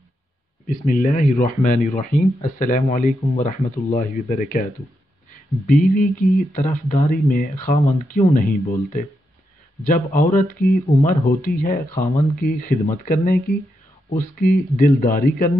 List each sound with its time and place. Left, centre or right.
0.7 s speech: left